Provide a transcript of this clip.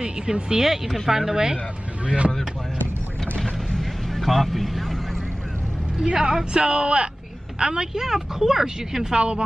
You can see it, you can find the way. Because we have other plans. Coffee. Yeah. So I'm like, yeah, of course you can follow